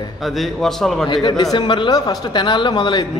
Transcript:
అది వర్షాలు పడ్డాయి కదా. డిసెంబర్లో ఫస్ట్ తెనాలిలో మొదలైంది.